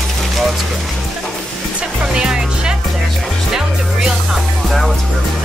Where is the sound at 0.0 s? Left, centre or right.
Centre.